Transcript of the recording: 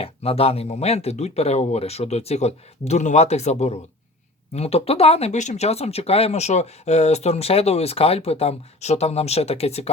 на даний момент ідуть переговори щодо цих от дурнуватих заборон. Ну, тобто, да, найближчим часом чекаємо, що Storm Shadow і скальпи, там, що там нам ще таке цікаве.